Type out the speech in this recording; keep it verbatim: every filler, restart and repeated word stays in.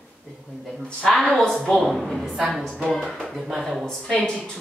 Then when the son was born, when the son was born, the mother was twenty-two.